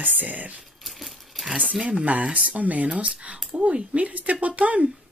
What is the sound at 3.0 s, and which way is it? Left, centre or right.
Speech, right.